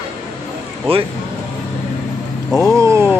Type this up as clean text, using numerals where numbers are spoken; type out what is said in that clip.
Uy. Oh.